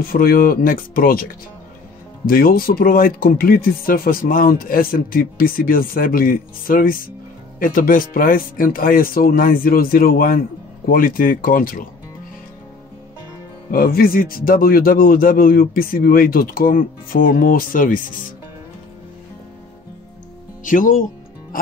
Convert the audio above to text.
For your next project. They also provide completed surface mount SMT PCB assembly service at the best price and ISO 9001 quality control. Visit www.pcbway.com for more services. Hello,